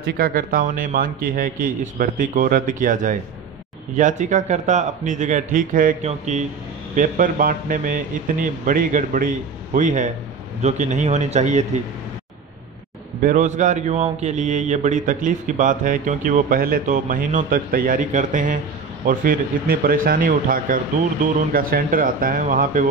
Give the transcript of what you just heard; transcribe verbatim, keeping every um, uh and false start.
याचिकाकर्ताओं ने मांग की है कि इस भर्ती को रद्द किया जाए। याचिकाकर्ता अपनी जगह ठीक है, क्योंकि पेपर बांटने में इतनी बड़ी गड़बड़ी हुई है जो कि नहीं होनी चाहिए थी। बेरोज़गार युवाओं के लिए ये बड़ी तकलीफ़ की बात है, क्योंकि वो पहले तो महीनों तक तैयारी करते हैं और फिर इतनी परेशानी उठाकर दूर दूर उनका सेंटर आता है, वहाँ पे वो।